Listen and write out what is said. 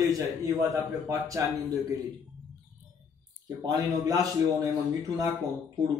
જાય એ વાત આપણે પાર્ટ 4ની અંદર કરી કે પાણીનો ગ્લાસ લેવાનો, એમાં મીઠું નાખવાનું થોડું.